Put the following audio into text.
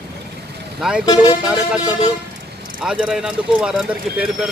నాయకులు, కార్యకర్తలు హాజరైనందుకు వారందరికీ పేరు పేరు.